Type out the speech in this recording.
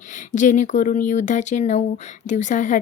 जेणेकरून युद्धाचे 9 दिवसासाठी.